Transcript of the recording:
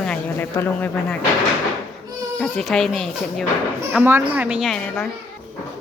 มื่อยอยู่เลยป้าลุงเอ้ย เพิ่นหักก็สิไคแหน่ขึ้นอยู่ เอาหมอนมาให้แม่ใหญ่แหน่ลอย